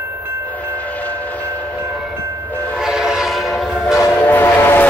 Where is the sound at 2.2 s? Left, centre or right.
Right.